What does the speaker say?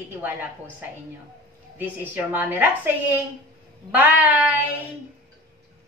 Tiwala po sa inyo. This is your Mommy Rock saying, bye!